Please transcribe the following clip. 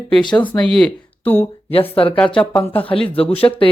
Patience नाहीये. तू या सरकारच्या पंखाखाली जगू शकते.